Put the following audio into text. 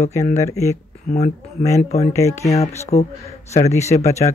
के अंदर एक मेन पॉइंट है कि आप इसको सर्दी से बचा।